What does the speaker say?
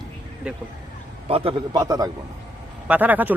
দেখুন। পাতা ফেলে, পাতা রাখবো না। পাতা রাখা চলবে।